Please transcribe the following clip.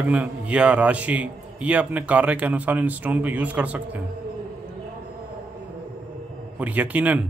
लग्न या राशि या अपने कार्य के अनुसार इन स्टोन को यूज़ कर सकते हैं और यकीनन।